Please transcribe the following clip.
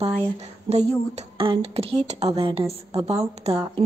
The youth and create awareness about the